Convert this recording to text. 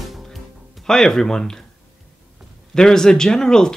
Hi everyone. There is a general